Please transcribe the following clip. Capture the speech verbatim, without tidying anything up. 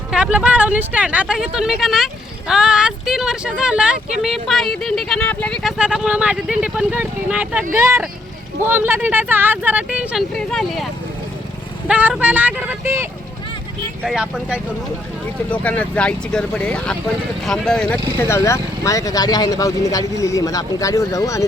हे आपलं भाळवणी स्टँड. आता इथून मी का नाही अं, आज तीन वर्ष झालं की मी पायी दिंडी का नाही आपल्या विकास दादामुळे माझी दिंडी पण घडती, नाही तर घर बोंबला दिंडायचं. आज जरा टेन्शन फ्री झाली आहे. दहा रुपयाला अगरबत्ती. काही आपण काय करू, इथे लोकांना जायची गडबड आहे, आपण तिथे थांबावे ना, तिथे जाऊया. माझ्या गाडी आहे ना, भाऊजीने गाडी दिलेली आहे मला, आपण गाडीवर जाऊ आणि.